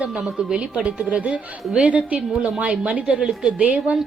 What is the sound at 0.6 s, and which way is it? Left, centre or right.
Speech, centre.